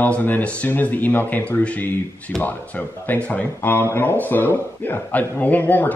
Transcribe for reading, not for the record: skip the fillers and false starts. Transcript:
And then as soon as the email came through, she bought it. So thanks, honey. And also, yeah, one more time.